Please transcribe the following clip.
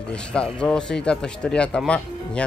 でした。雑炊だと1人頭。